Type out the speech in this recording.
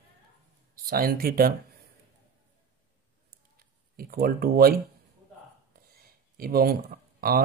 Sine theta equal to y এবং আর।